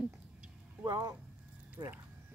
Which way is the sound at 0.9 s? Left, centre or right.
Right.